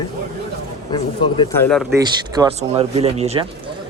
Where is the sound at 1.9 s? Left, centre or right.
Centre.